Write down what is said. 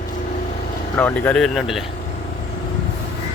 ഇവിടെ വണ്ടിക്കാർ വരുന്നുണ്ടല്ലേ.